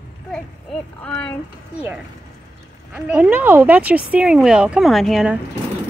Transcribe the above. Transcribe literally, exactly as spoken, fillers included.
Put it on here. Oh no, that's your steering wheel. Come on, Hannah.